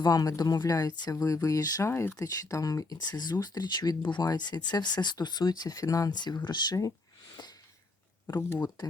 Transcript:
Вами домовляються, ви виїжджаєте, чи там і це зустріч відбувається. І це все стосується фінансів, грошей, роботи.